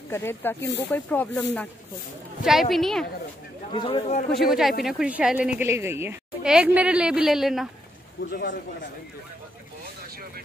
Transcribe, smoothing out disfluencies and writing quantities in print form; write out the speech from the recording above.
करे ताकि उनको कोई प्रॉब्लम ना हो। चाय पीनी है? खुशी को चाय पीनी है, खुशी चाय लेने के लिए गई है। एक मेरे लिए भी ले लेना।